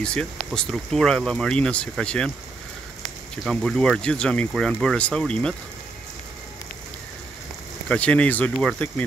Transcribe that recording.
Po struktura e llamarinës që ka qenë, që ka mbuluar gjithë xhaminë kur janë bërë restaurimet, ka qenë e izoluar tek.